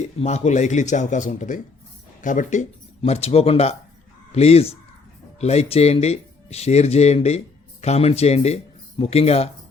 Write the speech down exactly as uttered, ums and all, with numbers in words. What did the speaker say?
మాకు లైక్లు ఇచ్చే అవకాశం ఉంటుంది. కాబట్టి మర్చిపోకుండా ప్లీజ్ లైక్ చేయండి, షేర్ చేయండి, కామెంట్ చేయండి. ముఖ్యంగా.